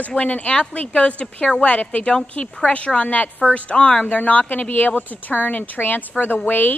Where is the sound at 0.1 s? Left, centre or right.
Left.